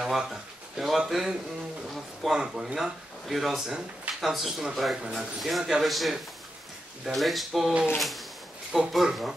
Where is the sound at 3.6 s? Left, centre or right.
Centre.